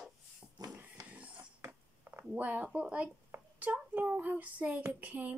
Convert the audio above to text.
Well, I don't know how Sega came.